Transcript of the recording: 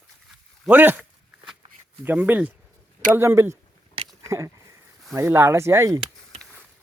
बोल जंबिल, चल जंबिल, माझी लाडाची आई.